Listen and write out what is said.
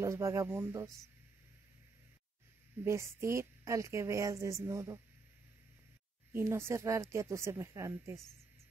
los vagabundos, vestir al que veas desnudo y no cerrarte a tus semejantes.